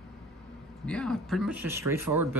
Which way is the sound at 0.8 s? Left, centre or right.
Centre.